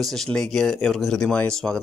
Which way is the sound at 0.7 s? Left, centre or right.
Centre.